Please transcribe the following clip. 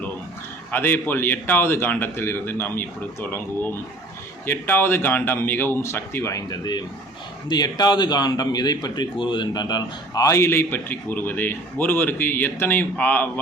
அதேபோல் எட்டாவது காண்டத்திலிருந்து நாம் இப்படி தொடங்குவோம். எட்டாவது காண்டம் மிகவும் சக்தி வாய்ந்தது. இந்த எட்டாவது காண்டம் எதை பற்றி கூறுவது என்றால் ஆயுளை பற்றி கூறுவது. ஒருவருக்கு எத்தனை